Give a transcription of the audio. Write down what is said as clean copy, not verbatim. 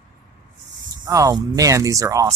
Oh man, these are awesome.